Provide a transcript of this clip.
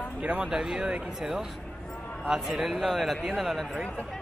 Quiero montar el video de XC2, hacer lo de la tienda, lo de la entrevista.